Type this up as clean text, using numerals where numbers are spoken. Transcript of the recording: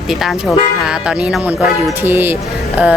ติดตามชมนะคะ ตอนนี้น้องมนต์ก็อยู่ที่